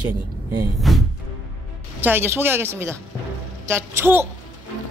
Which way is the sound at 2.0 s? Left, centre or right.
Centre.